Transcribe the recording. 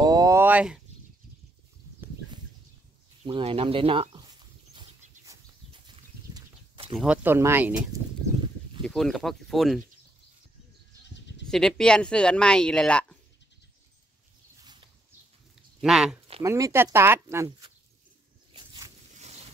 โอ้ย เมื่อยนำเด้เนาะ นี่หดต้นไม้นี่ ขี้ฝุ่นกับพวกขี้ฝุ่น สิได้เปลี่ยนเสื้ออันใหม่อีกเลยล่ะ น่ะ มันมีแต่ตัดนั่น